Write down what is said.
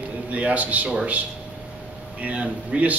the ASCII source and